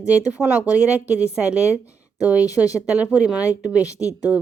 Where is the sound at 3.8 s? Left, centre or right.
Left.